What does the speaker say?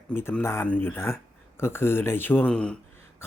มีตำนานอยู่นะ ก็คือในช่วง